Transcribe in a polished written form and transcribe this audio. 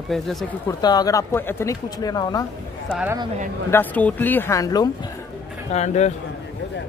पे जैसे कि कुर्ता, अगर आपको एथनिक कुछ लेना हो ना, सारा ma'am hand. That's totally handloom and.